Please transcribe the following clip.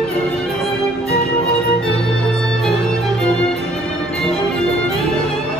(no speech)